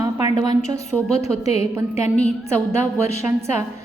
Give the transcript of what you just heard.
पांडवांच्या सोबत होते, पण त्यांनी 14 वर्षांचा.